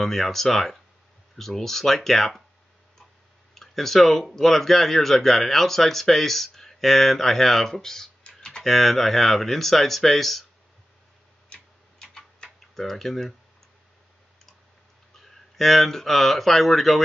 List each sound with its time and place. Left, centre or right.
0.0 s speech: centre
3.5 s speech: centre
8.2 s typing: left
8.6 s speech: centre
11.4 s tick-tock: left
12.7 s speech: centre
15.5 s speech: centre